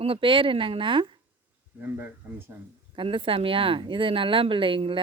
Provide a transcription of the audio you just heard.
உங்கள் பேர் என்னங்கண்ணா? என் பேர் கந்தசாமி. கந்தசாமியா? இது நல்லாம்பிள்ளைங்களா?